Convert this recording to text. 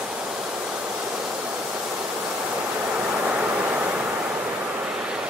(no speech)